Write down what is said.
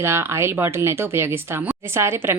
ఇలా ఆయిల్ బాటిల్ని అయితే ఉపయోగిస్తాము. ప్రతిసారి.